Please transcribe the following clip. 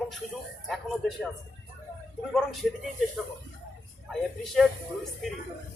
এবং সুযোগ এখনও দেশে আছে, তুমি বরং সেদিকেই চেষ্টা করো। I appreciate your spirit.